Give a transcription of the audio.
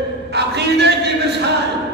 अकीदे की मिसाल।